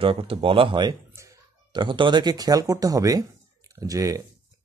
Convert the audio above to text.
draw করতে বলা হয়, তখন তোমাদেরকে খেয়াল করতে হবে যে